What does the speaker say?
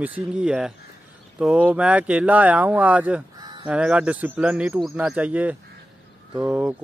Missing ही है। तो मैं अकेला आया हूँ आज, मैंने कहा डिसिप्लिन नहीं टूटना चाहिए। तो।